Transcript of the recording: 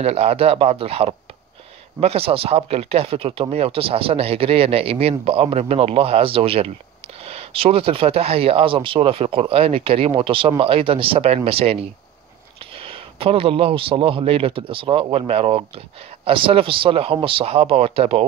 الأعداء بعد الحرب. مكث أصحاب الكهف 309 سنة هجرية نائمين بأمر من الله عز وجل. سورة الفاتحة هي أعظم سورة في القرآن الكريم، وتسمى أيضا السبع المثاني. فرض الله الصلاة ليلة الإسراء والمعراج. السلف الصالح هم الصحابة والتابعون.